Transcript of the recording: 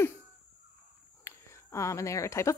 And they are a type of